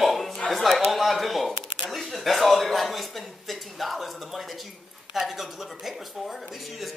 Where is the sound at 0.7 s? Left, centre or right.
Centre.